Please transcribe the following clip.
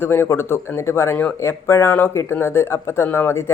കൊടുത്തു. എന്നിട്ട് പറഞ്ഞു, എപ്പോഴാണോ കിട്ടുന്നത് അപ്പം തന്നാൽ മതി.